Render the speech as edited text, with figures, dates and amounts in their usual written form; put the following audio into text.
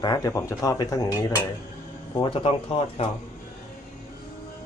นะเดี๋ยวผมจะทอดไปทั้งอย่างนี้เลย เพราะว่าจะต้องทอดเขา